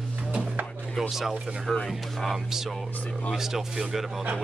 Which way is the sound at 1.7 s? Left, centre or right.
Centre.